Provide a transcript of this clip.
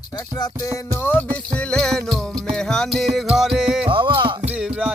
এক রাতে নবী ছিলেন উম্মে হানির ঘরে। বাবা। জিবরাইল।